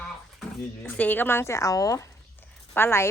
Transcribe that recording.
สีกำลังจะเอาปลาไหล